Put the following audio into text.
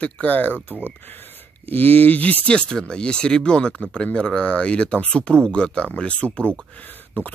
тыкают, вот. И, естественно, если ребенок, например, или там супруга, там, или супруг, ну,